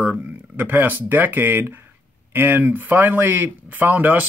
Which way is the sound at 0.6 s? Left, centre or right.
Right.